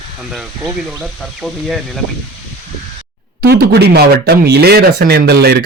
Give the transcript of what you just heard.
அந்த கோவிலோட தற்போதைய நிலைமை. தூத்துக்குடி மாவட்டம் இளையரசனேந்தல்ல.